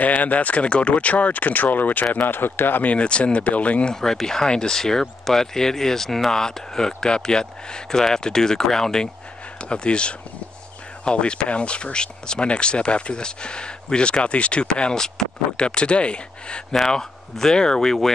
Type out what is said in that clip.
And that's going to go to a charge controller, which I have not hooked up. I mean, it's in the building right behind us here, but it is not hooked up yet because I have to do the grounding of all these panels first. That's my next step after this. We just got these two panels hooked up today. Now, there we went.